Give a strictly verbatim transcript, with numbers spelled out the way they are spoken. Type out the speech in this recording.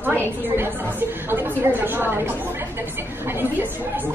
Et